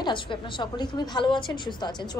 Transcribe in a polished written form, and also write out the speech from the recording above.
আজকে আপনারা সকলেই খুবই ভালো আছেন, সুস্থ আছেন।